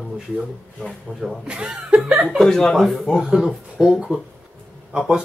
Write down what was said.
No gelo. Não, congelar no gelo. Congelar no fogo. No fogo. Após